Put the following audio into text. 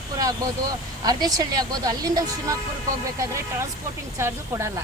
ಆಗ್ಬೋದು, ಅರ್ಧೇಶಳ್ಳಿ ಆಗ್ಬೋದು, ಅಲ್ಲಿಂದ ಶ್ರೀನಾಥ್ಪುರಕ್ಕೆ ಹೋಗ್ಬೇಕಾದ್ರೆ ಟ್ರಾನ್ಸ್ಪೋರ್ಟಿಂಗ್ ಚಾರ್ಜು ಕೊಡಲ್ಲ.